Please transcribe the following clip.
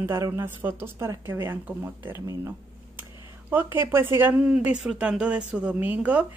Mandar unas fotos para que vean cómo terminó. Ok, pues sigan disfrutando de su domingo.